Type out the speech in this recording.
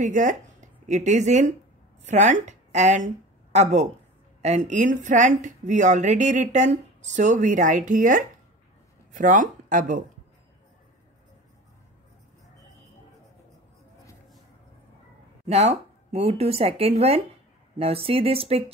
Figure, it is in front and above, and in front we already written, so we write here from above. Now move to second one. Now see this picture.